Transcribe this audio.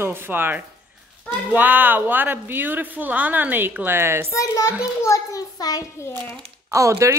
So far. Wow, what a beautiful Anna necklace. But nothing was inside here. Oh, there